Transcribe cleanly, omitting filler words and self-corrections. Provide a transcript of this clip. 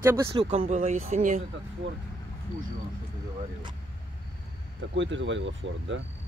Хотя бы с люком было, если не... Этот Ford Fusion, что ты говорил. Такой ты говорила Ford, да?